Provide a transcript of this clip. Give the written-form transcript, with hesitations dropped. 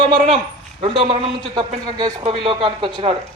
మరణం, రెండో మరణం నుంచి తప్పించడానికి యేసు ప్రభు ఈ లోకానికి వచ్చినాడు.